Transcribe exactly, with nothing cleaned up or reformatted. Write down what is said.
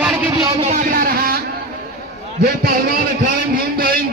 के बीच मुकाबला रहा। जो पहलवान अखाड़े में घूम रहे।